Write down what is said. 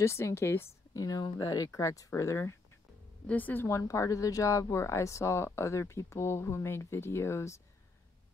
Just in case, you know, that it cracked further. This is one part of the job where I saw other people who made videos.